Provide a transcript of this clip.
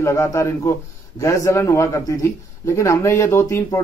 लगातार इनको गैस जलन हुआ करती थी, लेकिन हमने ये 2-3।